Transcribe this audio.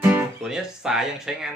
ตัวนี้สายยังใช้งาน